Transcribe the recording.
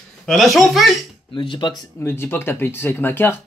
Elle a chauffé. Me dis pas que t'as payé tout ça avec ma carte.